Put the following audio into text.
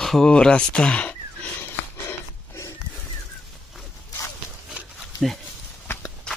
Oh, rasta.